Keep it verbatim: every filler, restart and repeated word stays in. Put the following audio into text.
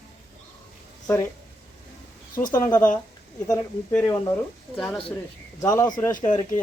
సరే, చూస్తున్నాం కదా, ఇతని పేరు ఏమన్నారు? చాలా సురేష్. జాలా సురేష్ గారికి.